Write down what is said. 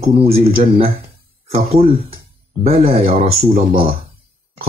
كنوز الجنة؟ فقلت: بلى يا رسول الله.